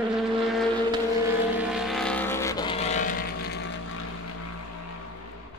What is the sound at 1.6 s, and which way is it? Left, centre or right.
Vehicle, centre.